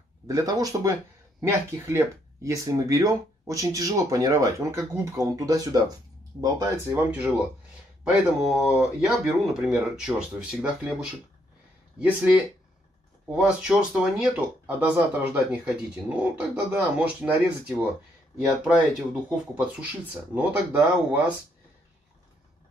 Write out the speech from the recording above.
Для того, чтобы мягкий хлеб, если мы берем, очень тяжело панировать. Он как губка, он туда-сюда болтается, и вам тяжело. Поэтому я беру, например, черствый всегда хлебушек. Если у вас черствого нету, а до завтра ждать не хотите, ну тогда да, можете нарезать его и отправить его в духовку подсушиться. Но тогда у вас